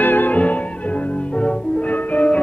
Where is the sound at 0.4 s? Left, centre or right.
Left.